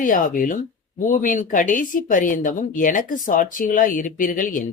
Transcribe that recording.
சமாரியாவிலும் பூமியின் கடைசி பரியந்தமும் எனக்கு சாட்சிகளாய் இருப்பீர்கள்.